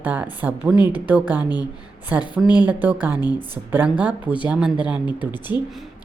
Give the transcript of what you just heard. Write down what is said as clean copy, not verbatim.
సబ్బు నీటితో కానీ సర్ఫ్ నీళ్ళతో కానీ శుభ్రంగా పూజా మందిరాన్ని తుడిచి.